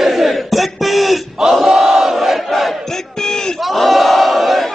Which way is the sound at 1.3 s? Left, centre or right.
Centre.